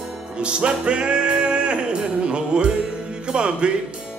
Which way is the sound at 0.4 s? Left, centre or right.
Right.